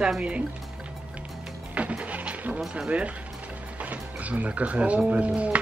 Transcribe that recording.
Miren. Vamos a ver. Es una caja de sorpresas.